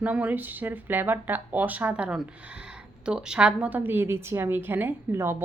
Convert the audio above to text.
মরিচের ফ্লেভারটা অসাধারণ। তো স্বাদ মতন দিয়ে দিচ্ছি আমি এখানে লবণ।